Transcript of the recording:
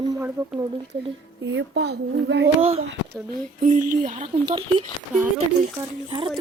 ಮಾಡ್ಬೇಕು ನೋಡಿ ತಡಿ. ಏಪ್ಪ, ಹೋಗ್ಬೇಡ. ತಡಿ. ಇಲ್ಲಿ ಯಾರ ಕುಂತಾರ? ತಡಿ, ಯಾರ?